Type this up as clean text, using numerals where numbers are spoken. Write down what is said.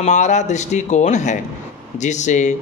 हमारा दृष्टिकोण है, जिससे।